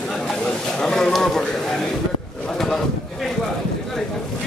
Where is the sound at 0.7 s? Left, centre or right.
Centre.